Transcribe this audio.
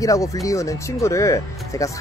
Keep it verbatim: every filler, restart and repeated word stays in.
라고 불리우는 친구를 제가.